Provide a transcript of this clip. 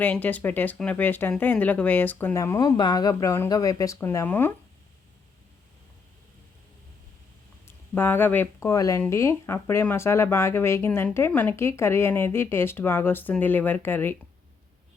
Grind చేసి పెట్టేసుకున్న paste అంతా ఇందులోకి వేసుకుందాము. బాగా బ్రౌన్గా వేపేసుకుందాము. బాగా వేపుకోవాలండి. అప్పుడే మసాలా బాగా వేగిందంటే మనకి కర్రీ అనేది టేస్ట్ బాగా వస్తుంది, లివర్ కర్రీ.